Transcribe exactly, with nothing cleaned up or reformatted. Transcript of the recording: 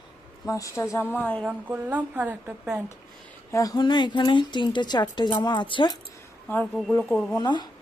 পাঁচটা জামা আয়রন করলাম আর একটা প্যান্ট। এখনও এখানে তিনটে চারটে জামা আছে, আর ওগুলো করবো না।